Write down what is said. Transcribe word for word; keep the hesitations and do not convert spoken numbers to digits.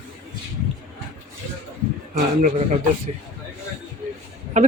হ্যাঁ, আমরা করে ধরছি।